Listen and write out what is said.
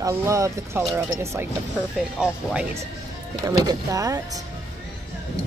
I love the color of it. It's like the perfect off-white. I think I'm gonna get that.